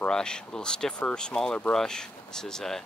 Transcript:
brush, a little stiffer, smaller brush. This is a